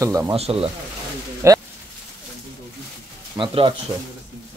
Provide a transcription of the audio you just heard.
মাশাআল্লাহ মাশাআল্লাহ, মাত্র 800।